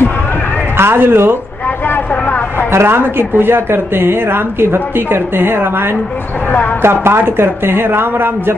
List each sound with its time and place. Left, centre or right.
0.7 s a man's voice: right
2.7 s a woman's voice: right
6.8 s a woman's voice: right